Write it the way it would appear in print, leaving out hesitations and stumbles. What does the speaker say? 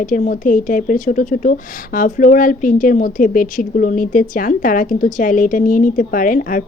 হোয়াইটের মধ্যে এই টাইপের ছোট ছোট ফ্লোরাল প্রিন্টের মধ্যে বেডশিটগুলো নিতে চান, তারা কিন্তু চাইলে এটা নিয়ে নিতে পারেন। আর